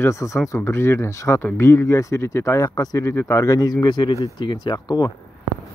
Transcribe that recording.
Жасасаң, сол бір жерден шығады, белге әсер етеді, аяққа әсер етеді, организмге әсер етеді деген сияқты ғой.